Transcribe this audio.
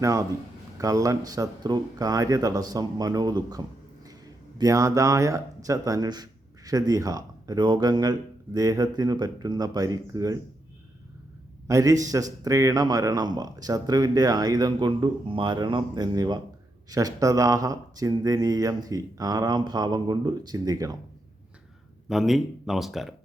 കള്ളൻ, ശത്രു, കാര്യതടസ്സം, മനോദുഃഖം. വ്യാധായ ച തനുഷതിഹ രോഗങ്ങൾ, ദേഹത്തിനു പറ്റുന്ന പരിക്കുകൾ. അരിശസ്ത്രേണ മരണം വ ശത്രുവിന്റെ ആയുധം കൊണ്ടു മരണം എന്നിവ ഷഷ്ഠദാഹ ചിന്തനീയം ഹി ആറാം ഭാവം കൊണ്ട് ചിന്തിക്കണം. നന്ദി, നമസ്കാരം.